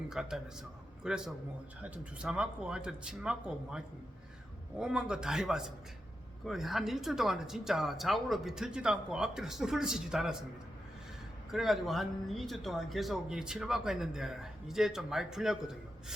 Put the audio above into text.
같다면서. 그래서 뭐 하여튼 주사 맞고 하여튼 침 맞고 뭐 하여튼 오만 거 다 해봤습니다. 그 한 일주일 동안은 진짜 좌우로 비틀지도 않고 앞뒤로 쓰러지지도 않았습니다. 그래가지고 한 2주 동안 계속 치료받고 했는데 이제 좀 많이 풀렸거든요.